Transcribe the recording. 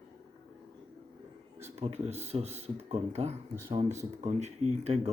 Spod subkonta, na samym subkoncie i tego.